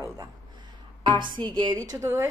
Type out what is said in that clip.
Duda. Así que dicho todo